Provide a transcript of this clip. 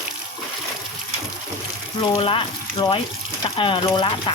โลละ 100 โลละ